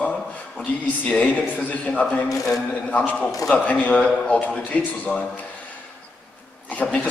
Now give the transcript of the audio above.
Und die ECA nimmt für sich in Anspruch, unabhängige Autorität zu sein. Ich habe nicht das